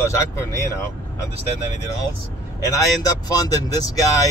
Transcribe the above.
I couldn't, you know, understand anything else. And I end up funding this guy.